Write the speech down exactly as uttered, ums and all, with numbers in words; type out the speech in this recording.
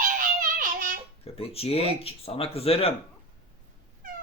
Köpekçik, sana kızarım.